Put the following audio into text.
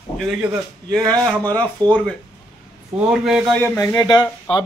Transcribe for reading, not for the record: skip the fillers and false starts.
ये देखिए सर, ये है हमारा 4 वे का ये मैग्नेट है। आप।